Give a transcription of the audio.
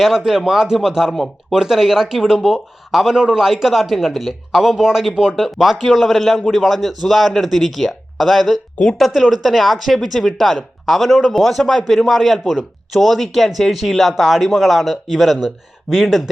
കേരളത്തിലെ മാധ്യമധർമ്മം. ഒരുത്തനെ ഇറക്കി വിടുമ്പോൾ അവനോടുള്ള ഐക്യദാർഢ്യം കണ്ടില്ലേ? അവൻ പോണെങ്കിൽ പോട്ട്, ബാക്കിയുള്ളവരെല്ലാം കൂടി വളഞ്ഞ് സുധാകരൻ്റെ അടുത്ത് ഇരിക്കുക. അതായത് കൂട്ടത്തിൽ ഒരുത്തനെ ആക്ഷേപിച്ച് വിട്ടാലും അവനോട് മോശമായി പെരുമാറിയാൽ പോലും ചോദിക്കാൻ ശേഷിയില്ലാത്ത അടിമകളാണ് ഇവരെന്ന് വീണ്ടും.